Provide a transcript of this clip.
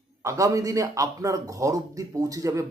আগামী দিনে আপনার ঘর অবধি পৌঁছে যাবে।